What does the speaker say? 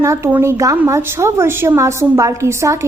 તોરણી ગામમાં 6 વર્ષીય માસૂમ બાળકી સાથે.